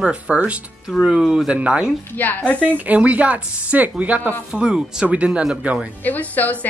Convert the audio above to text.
1st through the 9th, yes, I think, and we got sick. We got the flu, so we didn't end up going. It was so sad.